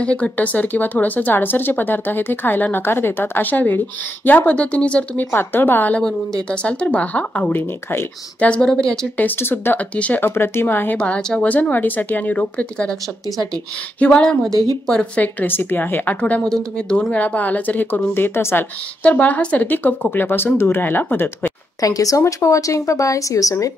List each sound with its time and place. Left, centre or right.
0.0 s speech: centre
5.2 s speech: left
6.5 s speech: centre
9.1 s speech: left
9.9 s speech: centre
10.2 s speech: left
11.0 s speech: centre
11.4 s speech: left
13.9 s speech: centre
16.4 s speech: centre; by 18.7 s left
19.0 s speech: left
21.8 s speech: left